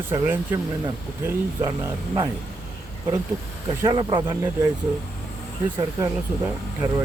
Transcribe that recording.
सगळ्यांचे मिळणार, कुठेही जाणार नाही. परंतु कशाला प्राधान्य द्यायचं हे सरकारला सुद्धा ठरवायचं.